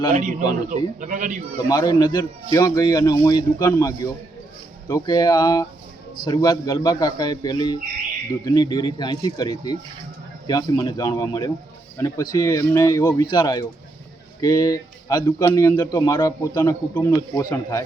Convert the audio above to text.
દુકાન હતી, તો મારી નજર ત્યાં ગઈ અને હું એ દુકાનમાં ગયો તો કે આ શરૂઆત ગલબા કાકાએ પેલી દૂધની ડેરીથી અહીંથી કરી હતી, ત્યાંથી મને જાણવા મળ્યું. અને પછી એમને એવો વિચાર આવ્યો કે આ દુકાનની અંદર તો મારા પોતાના કુટુંબનું જ પોષણ થાય.